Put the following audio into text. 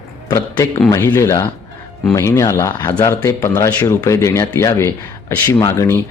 प्रत्येक महिलेला महिन्याला 1000 ते 1500 रुपये देण्यात यावे अशी मागणी.